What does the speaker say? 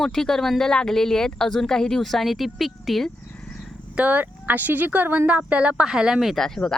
मोठी करवंद लागलेली आहेत, अजून काही दिवसांनी ती पिकतील. तर अशी जी करवंद आपल्याला पाहायला मिळतात, हे बघा.